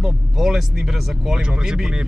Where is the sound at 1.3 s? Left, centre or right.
Centre.